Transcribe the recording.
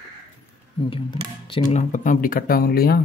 இங்கே வந்துடும். சரிங்களா? அப்போ தான் அப்படி கட் ஆகும் இல்லையா?